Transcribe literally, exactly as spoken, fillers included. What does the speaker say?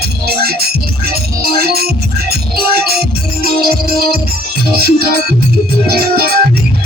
সুধা।